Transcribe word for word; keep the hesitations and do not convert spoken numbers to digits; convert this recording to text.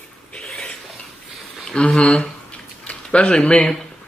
Mm-hmm. Especially me.